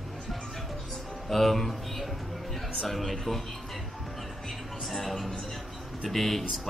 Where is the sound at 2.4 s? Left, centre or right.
Centre.